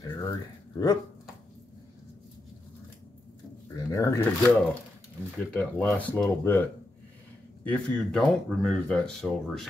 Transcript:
There, whoop. And there you go. Let me get that last little bit. If you don't remove that silver